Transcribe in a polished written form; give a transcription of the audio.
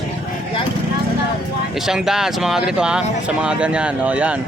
100 sa mga ganito ha, sa mga ganyan. O, yan.